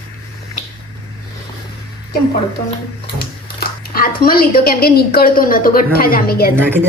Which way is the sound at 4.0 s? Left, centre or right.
Left.